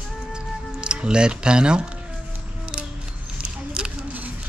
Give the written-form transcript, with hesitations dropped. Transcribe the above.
LED panel.